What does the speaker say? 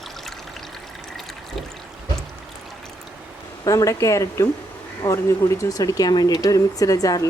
അപ്പോൾ നമ്മുടെ ക്യാരറ്റും ഓറഞ്ചും കൂടി ജ്യൂസ് അടിക്കാൻ വേണ്ടിയിട്ട് ഒരു മിക്സിയുടെ ജാറിൽ.